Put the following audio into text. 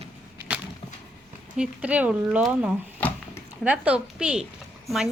ഇത്രേ ഉള്ളോന്നോ? ഇതാ തൊപ്പി. മഞ്ഞ.